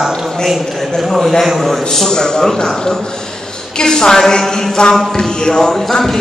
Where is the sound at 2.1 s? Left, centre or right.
Left.